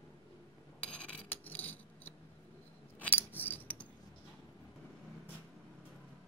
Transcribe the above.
(no speech)